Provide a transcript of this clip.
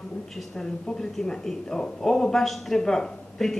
Učestalim pokretima i ovo baš treba.